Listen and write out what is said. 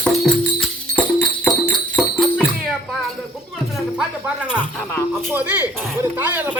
அப்படின்னு அந்த கும்பகோணத்துல அந்த பாட்டை பாடுறாங்களா? ஆமா. அப்போது ஒரு தாயாக.